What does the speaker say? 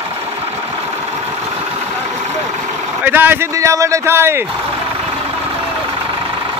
اتھاں آئی، سدھی جا منٹ، اتھاں آئی۔